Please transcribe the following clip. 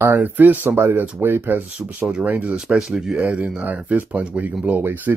Iron Fist, somebody that's way past the Super Soldier ranges, especially if you add in the Iron Fist punch where he can blow away cities.